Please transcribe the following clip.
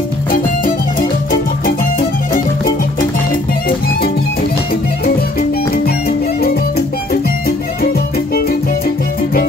(no speech)